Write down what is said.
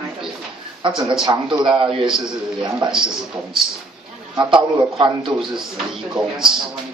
边。那整个长度大约是240公尺，那道路的宽度是11公尺。